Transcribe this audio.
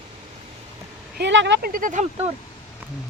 हे लागला पण तिथे थांबतो.